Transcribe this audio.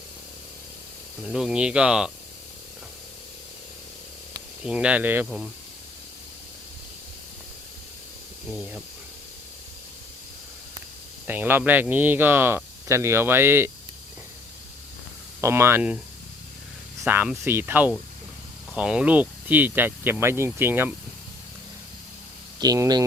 ลูกนี้ก็ ทิ้งได้เลยครับผม นี่ครับ แต่งรอบแรกนี้ก็จะเหลือไว้ ประมาณ 3-4 เท่า ของลูกที่จะเก็บไว้จริงๆครับ กิ่งหนึ่ง